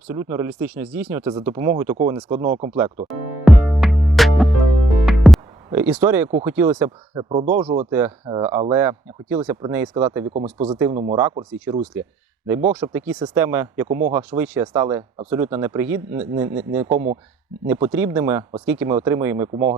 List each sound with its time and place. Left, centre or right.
0.1 s speech: centre
2.7 s music: centre
6.1 s speech: centre
13.8 s speech: right
14.1 s speech: centre